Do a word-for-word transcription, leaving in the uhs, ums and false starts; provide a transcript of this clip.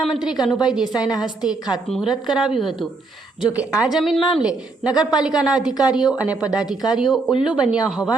મંત્રી કનુભાઈ દેસાઈના હસ્તે ખાતમુહૂર્ત કરાવ્યું હતું. જો કે આ જમીન મામલે નગરપાલિકાના અધિકારીઓ અને પદાધિકારીઓ ઉલ્લુ બન્યા હોવા.